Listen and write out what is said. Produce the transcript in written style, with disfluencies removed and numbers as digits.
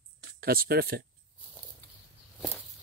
Cuts perfect.